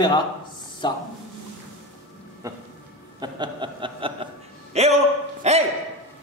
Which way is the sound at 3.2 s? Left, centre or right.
Centre.